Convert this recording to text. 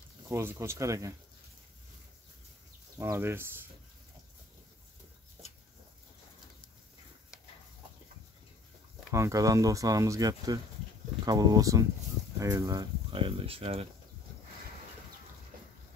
Ko'zi qo'chqor ekan. Молодец. Xonqadan do'stlarimiz kelibdi. Qabul bo'lsin. Xayrli, xayrli ishlari.